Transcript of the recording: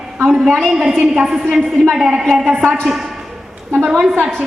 அவனுக்கு வேலையும் கிடச்சி இன்னைக்கு assistant cinema director இருக்கார். சாட்சி நம்பர் 1 சாட்சி.